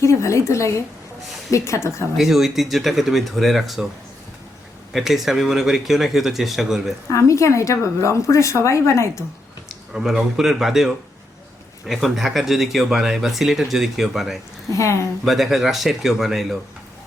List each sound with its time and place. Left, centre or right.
0.0 s a woman's voice: left
2.1 s speech: centre
4.9 s speech: centre
7.1 s a woman's voice: left
9.9 s speech: centre
14.7 s a woman's voice: left
15.2 s speech: centre